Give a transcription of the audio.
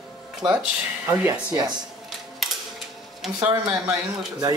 Clutch. Oh, yes, yes. Yeah. I'm sorry, my English is No,